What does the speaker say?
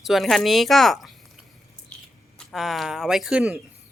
ส่วนคันนี้ก็ เอาไว้ขึ้น